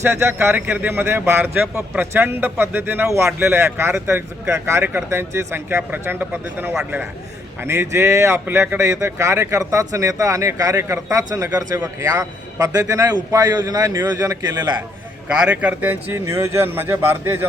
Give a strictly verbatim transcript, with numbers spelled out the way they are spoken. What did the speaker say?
पक्षाच्या कारकिर्दीमध्ये भाजप प्रचंड पद्धतीनं वाढलेलं आहे. कार्य कार्यकर्त्यांची संख्या प्रचंड पद्धतीनं वाढलेली आहे आणि जे आपल्याकडे इथं कार्यकर्ताच नेता आणि कार्यकर्ताच नगरसेवक ह्या पद्धतीने उपाययोजना नियोजन केलेलं आहे. कार्यकर्त्यांची नियोजन म्हणजे भारतीय जनता.